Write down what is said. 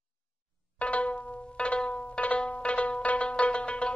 (no speech)